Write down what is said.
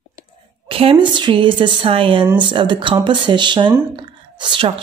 Chemistry is the science of the composition, structure,